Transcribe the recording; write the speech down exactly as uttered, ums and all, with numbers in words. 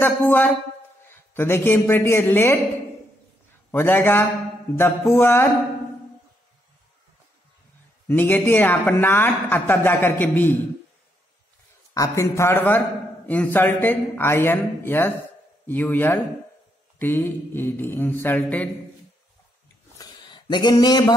The poor, तो देखिए imperative late हो जाएगा the poor, negative यहाँ पर नॉट और तब जाकर के बी, और फिर third verb insulted, I N S U L T E D insulted. देखिए नेवर।